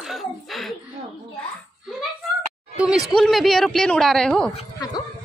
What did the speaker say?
तुम स्कूल में भी एरोप्लेन उड़ा रहे हो? हाँ तो।